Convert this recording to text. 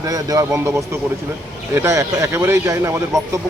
দেওয়ার বন্দোবস্ত করেছিলেন। এটা একেবারেই যায় না আমাদের বক্তব্য।